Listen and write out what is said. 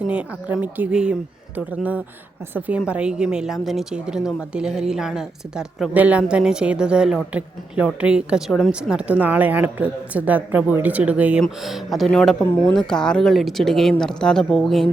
ആക്രമിക്കുകയും തുടർന്ന് അസഭ്യം പറയുകയും എല്ലാം തന്നെ ചെയ്തിരുന്നു. മദ്യലഹരിയിലാണ് സിദ്ധാർത്ഥ് പ്രഭു ഇതെല്ലാം തന്നെ ചെയ്തത്. ലോട്ടറി കച്ചവടം നടത്തുന്ന ആളെയാണ് സിദ്ധാർത്ഥ് പ്രഭു ഇടിച്ചിടുകയും അതിനോടൊപ്പം 3 കാറുകൾ ഇടിച്ചിടുകയും നിർത്താതെ പോവുകയും.